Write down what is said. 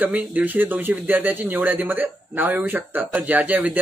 कमी 150 ते 200 विद्यार्थ्याची निवड यादीमध्ये नाव येऊ शकतात. तर ज्या ज्या